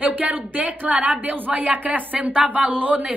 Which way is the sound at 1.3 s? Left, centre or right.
Right.